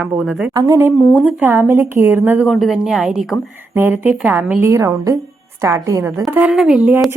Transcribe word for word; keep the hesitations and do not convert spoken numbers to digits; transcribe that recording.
പോകുന്നത്. അങ്ങനെ മൂന്ന് ഫാമിലി കയറുന്നത് കൊണ്ട് തന്നെ ആയിരിക്കും നേരത്തെ family round start ചെയ്യുന്നത്. സാധാരണ വെള്ളിയാഴ്ച.